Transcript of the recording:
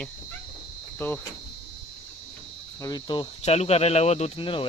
तो अभी तो चालू कर रहे हैं, लगभग 2-3 दिन हो गए।